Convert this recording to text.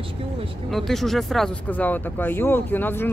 Елочки, елочки. Ну ты ж уже сразу сказала такая, елки, у нас же.